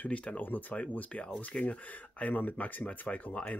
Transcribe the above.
Natürlich dann auch nur zwei USB-A-Ausgänge, einmal mit maximal 2,1